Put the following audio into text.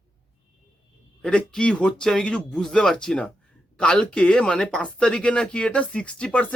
এটা কি হচ্ছে আমি কিছু বুঝতে পারছি না। কালকে মানে 5 তারিখে নাকি এটা 60%